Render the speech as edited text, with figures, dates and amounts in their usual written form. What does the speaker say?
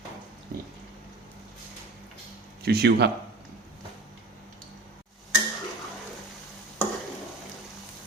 นี่ ชิวๆครับ